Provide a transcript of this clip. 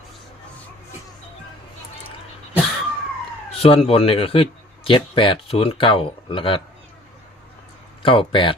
ส่วนบนนี่ก็คือ 78 09 แล้วก็ 98